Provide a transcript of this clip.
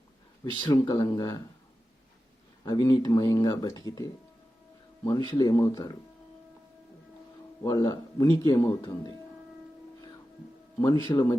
విశృంఖలంగా, అవినీతిమయంగా బతికితే మనుషులు ఏమవుతారు? వాళ్ళ ఉనికి ఏమవుతుంది? మనుషుల మధ్య.